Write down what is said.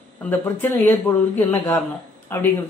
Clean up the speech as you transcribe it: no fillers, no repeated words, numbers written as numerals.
அந்த பிரச்சனை ஏற்படுவதற்கு என்ன காரணம் அப்படிங்கிறது.